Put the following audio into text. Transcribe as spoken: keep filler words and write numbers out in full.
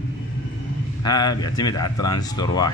ها بيعتمد على ترانزستور واحد.